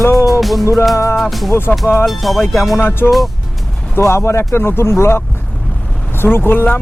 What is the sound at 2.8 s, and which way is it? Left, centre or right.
Speech, left.